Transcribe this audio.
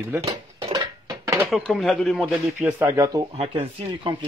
نروحو لكم لهادو les modèles les pièces تاع كاطو، ها كان série complète.